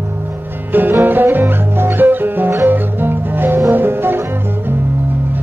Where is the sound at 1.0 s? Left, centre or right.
Right.